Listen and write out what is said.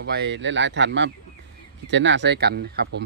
ไว้หลายๆ ท่านมาพิจารณาใส่กันครับผม